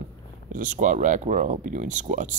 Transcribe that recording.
There's a squat rack where I'll be doing squats.